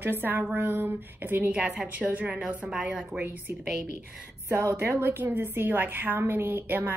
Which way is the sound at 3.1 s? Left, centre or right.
Right.